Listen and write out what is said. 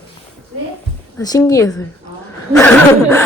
신기해서요.